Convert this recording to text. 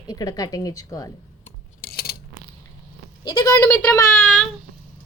ఇక్కడ కటింగ్ ఇచ్చుకోవాలి. ఇదిగోండి మిత్రమా.